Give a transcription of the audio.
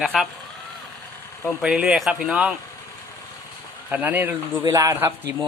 นะครับ ต้มไปเรื่อยๆครับพี่น้อง ขณะนี้ดูเวลานะครับ กี่โมง